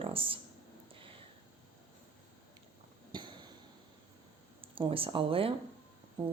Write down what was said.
Ось, але.